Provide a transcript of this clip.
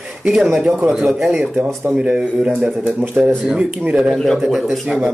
Igen, mert gyakorlatilag elérte azt, amire ő rendeltetett. Most erre, hogy ki mire rendeltetett, ezt nyilván.